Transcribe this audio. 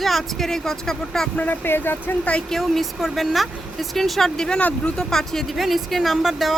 আজকের এই গজ কাপড়টা আপনারা পেয়ে যাচ্ছেন, তাই কেউ মিস করবেন না। স্ক্রিনশট দিবেন আর দ্রুত পাঠিয়ে দিবেন। স্ক্রিন নাম্বার দেওয়া।